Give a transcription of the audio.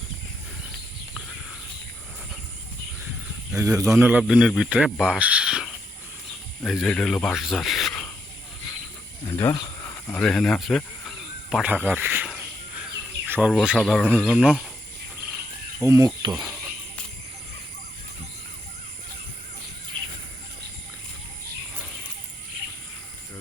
এই যে জয়নুল আবেদিনের ভিতরে বাঁশ, এই যে এটা হলো বাঁশঝাড় এটা। আর এখানে আছে পাঠাগার, সর্বসাধারণের জন্য উন্মুক্ত।